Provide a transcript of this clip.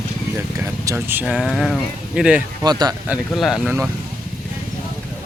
บรรยากาศเช้าๆ นี่เด้พ่อตะ อันนี้คนละอันนั้นวะ